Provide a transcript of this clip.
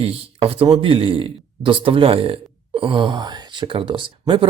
Автомобілі доставляє. Ой, шикардос. Ми